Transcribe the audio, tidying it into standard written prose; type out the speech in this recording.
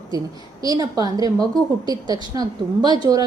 ಏನಪ್ಪ ಅಂದರೆ, ಮಗು ಹುಟ್ಟಿದ ತಕ್ಷಣ ತುಂಬ ಜೋರಾಗಿ.